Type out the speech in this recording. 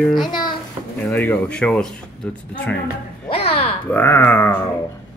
I know. And there you go. Show us the train. Wow. Wow.